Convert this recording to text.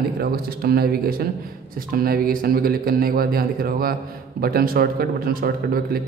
दिख रहा होगा system navigation. System navigation में क्लिक करने के बाद यहाँ दिख रहा होगा button shortcut. Button shortcut पर क्लिक।